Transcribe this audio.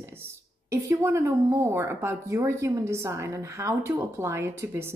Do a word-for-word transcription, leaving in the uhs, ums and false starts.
If you want to know more about your human design and how to apply it to business,